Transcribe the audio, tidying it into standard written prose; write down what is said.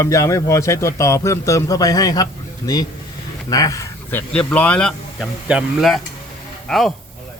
ความยาวไม่พอใช้ตัวต่อเพิ่มเติมเข้าไปให้ครับ นี่ นะ เสร็จเรียบร้อยแล้วจำแล้ว เอา